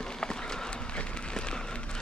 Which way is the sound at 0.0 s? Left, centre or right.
Centre.